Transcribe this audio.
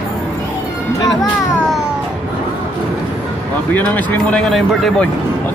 Oh, bigyan ng ice cream muna yung birthday boy.